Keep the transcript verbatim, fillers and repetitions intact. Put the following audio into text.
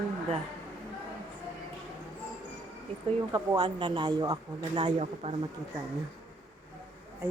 Ganda. Ito yung kabuuan, lalayo ako. Lalayo ako para makita niyo.